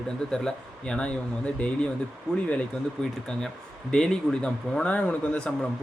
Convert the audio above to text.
வந்து தெரில. ஏன்னா இவங்க வந்து டெய்லி வந்து கூலி வேலைக்கு வந்து போயிட்டுருக்காங்க. டெய்லி கூலி தான். போனால் உனக்கு வந்து சம்பளம்.